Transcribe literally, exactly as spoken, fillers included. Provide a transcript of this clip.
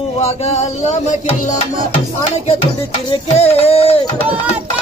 வாக அல்லாம கில்லாம அணைக்க துடிச்சிருக்கு.